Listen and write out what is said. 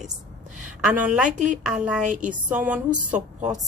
An unlikely ally is someone who supports